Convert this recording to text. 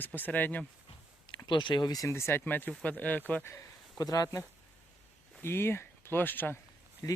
Безпосередньо. Площа його 80 метрів квадратних. І площа.